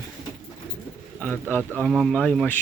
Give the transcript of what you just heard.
At at aman ay.